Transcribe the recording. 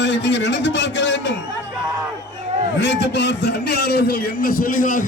நீங்கள் நினைத்து பார்க்க வேண்டும். நினைத்து பார்த்து அன்னியார் அவர்கள் என்ன சொல்லுகிறார்கள்.